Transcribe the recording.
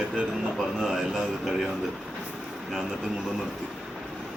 കയറ്റരുതെന്ന് പറഞ്ഞതാണ്, എല്ലാം ഇത് കഴിയാണ്ട്. ഞാൻ എന്നിട്ടും കൊണ്ടുവന്ന് നിർത്തി.